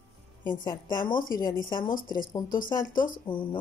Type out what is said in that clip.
Ensartamos y realizamos 3 puntos altos, 1,